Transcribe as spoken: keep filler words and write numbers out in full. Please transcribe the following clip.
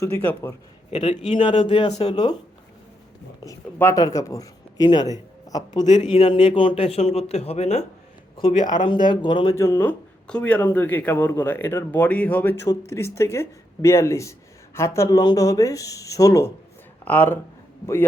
সুতি কাপড়। এটার ইনারও দেওয়া আছে হলো বাটার কাপড় ইনারে। আপুদের ইনার নিয়ে কোনো টেনশন করতে হবে না, খুবই আরামদায়ক গরমের জন্য খুবই আরামদায়ক এই কাপড়গুলো। এটার বডি হবে ছত্রিশ থেকে বিয়াল্লিশ, হাতার লংটা হবে ষোলো, আর।